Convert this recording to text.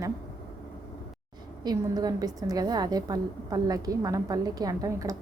ఈ ముందు కనిపిస్తుంది కదా, అదే పల్లకి. మనం పల్లకి అంటాం, ఇక్కడ.